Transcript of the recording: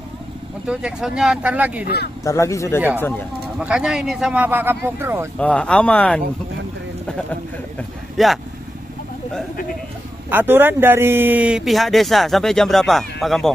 Untuk cek soundnya ntar lagi, Dek. Ntar lagi sudah cek sound ya. Nah, makanya ini sama Pak Kampung terus. Wah, aman. Ya. Aturan dari pihak desa sampai jam berapa, Pak Kampung?